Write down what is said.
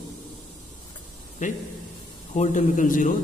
Right? Whole term becomes 0.